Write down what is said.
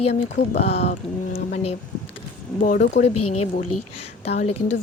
আমি খুব মানে বড় করে ভেঙে বলি তাহলে কিন্তু।